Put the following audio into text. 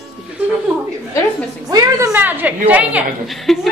It is missing. We're the magic. Dang it!